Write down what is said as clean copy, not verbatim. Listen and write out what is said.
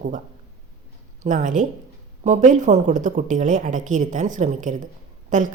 4. Mobile phone കൊടുത്ത് കുട്ടികളെ അടക്കിയിരുത്താൻ ശ്രമിക്കരുത്.